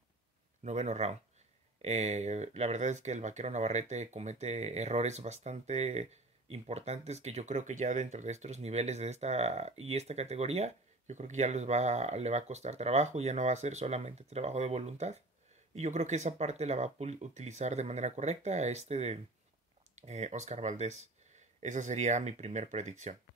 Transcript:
Noveno round. La verdad es que el Vaquero Navarrete comete errores bastante importantes que yo creo que ya dentro de estos niveles de esta y esta categoría, yo creo que ya le va a costar trabajo, ya no va a ser solamente trabajo de voluntad. Y yo creo que esa parte la va a utilizar de manera correcta a este de Oscar Valdés. Esa sería mi primer predicción.